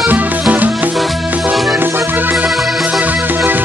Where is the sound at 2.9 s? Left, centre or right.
Right.